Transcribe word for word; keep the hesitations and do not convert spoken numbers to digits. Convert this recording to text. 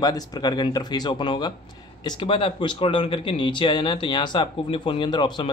बाद इस प्रकार का इंटरफेस ओपन होगा। इसके बाद आपको स्क्रॉल डाउन करके नीचे आ जाना है। तो यहाँ से आपको अपने फ़ोन के अंदर ऑप्शन।